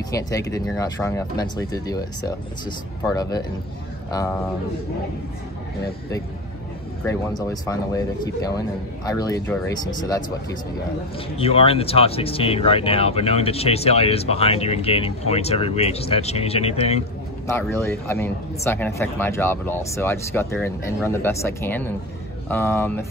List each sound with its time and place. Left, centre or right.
0.1 s speech: centre
7.1 s speech: centre
11.3 s speech: centre
17.5 s speech: centre